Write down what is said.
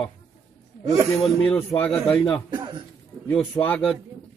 यो केवल मेरो स्वागत होइन, यो स्वागत।